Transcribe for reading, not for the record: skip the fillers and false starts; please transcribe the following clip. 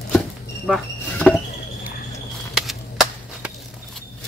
Bah.